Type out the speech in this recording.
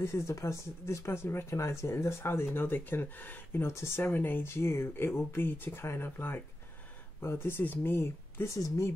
This is the person, this person recognizes it, and that's how they know they can, you know, to serenade you. It will be to kind of like, well, this is me. This is me.